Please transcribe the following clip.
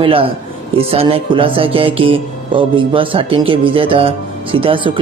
मिला। ईशान ने खुलासा किया कि वह बिग बॉस 13 के विजेता सिद्धार्थ शुक्ला।